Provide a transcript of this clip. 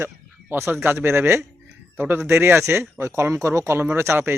অসহজ গাছ বেরোবে, তো ওটা তো দেরি আছে, ওই কলম করবো, কলমেরও চারা পেয়ে।